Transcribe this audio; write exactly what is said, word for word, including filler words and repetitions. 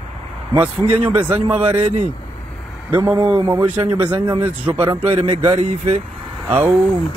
Mwasifungie nyombe zanyu mavareni. Be mwamorisha nyombe zanyu na jopara mtu aire megari ife au.